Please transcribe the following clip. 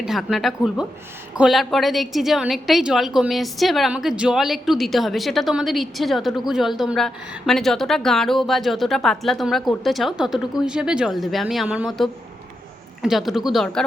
ঢাকনাটা খুলবো। খোলার পরে দেখছি যে অনেকটাই জল কমে এসছে। এবার আমাকে জল একটু দিতে হবে, সেটা তোমাদের ইচ্ছে, যতটুকু জল তোমরা মানে যতটা গাঢ় বা যতটা পাতলা তোমরা করতে চাও ততটুকু হিসেবে জল দেবে। আমি আমার মতো যতটুকু দরকার।